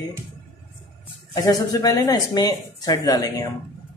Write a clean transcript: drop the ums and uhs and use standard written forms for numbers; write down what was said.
अच्छा, सबसे पहले ना इसमें थ्रेड डालेंगे हम।